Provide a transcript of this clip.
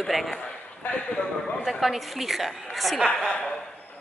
Brengen. Want hij kan niet vliegen. Echt zielig.